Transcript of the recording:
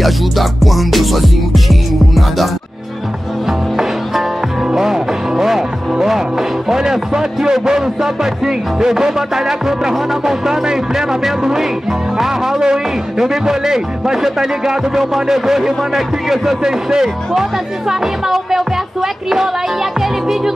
Ajudar quando eu sozinho tinha nada. Ó, ó, ó, olha só que eu vou no sapatinho. Eu vou batalhar contra a Hannah Montana em pleno amendoim. A Halloween, eu me bolei, mas cê tá ligado, meu mano, eu vou rimando aqui que eu sou sensei. Foda-se sua rima, o meu verso é crioula. E aquele vídeo.